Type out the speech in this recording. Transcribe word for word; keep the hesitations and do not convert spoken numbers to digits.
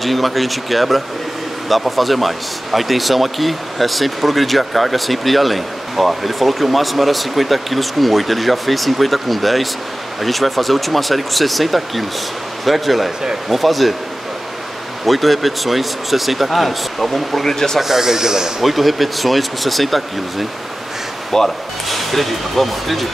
Como que a gente quebra, dá pra fazer mais. A intenção aqui é sempre progredir a carga, sempre ir além. Ó, ele falou que o máximo era cinquenta quilos com oito, ele já fez cinquenta com dez. A gente vai fazer a última série com sessenta quilos. Certo, Geleia? Certo. Vamos fazer. oito repetições com sessenta quilos. Então vamos progredir essa carga aí, Geleia. oito repetições com sessenta quilos, hein? Bora. Acredita, vamos, acredita.